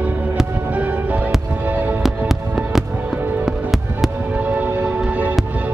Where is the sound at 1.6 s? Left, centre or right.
Right.